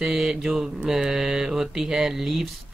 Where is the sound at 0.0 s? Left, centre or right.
Centre.